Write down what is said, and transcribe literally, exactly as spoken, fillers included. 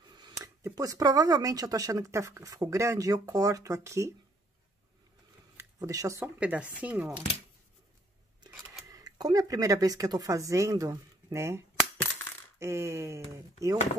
Depois, provavelmente, eu tô achando que tá, ficou grande, eu corto aqui. Vou deixar só um pedacinho, ó. Como é a primeira vez que eu tô fazendo, né? É, eu vou.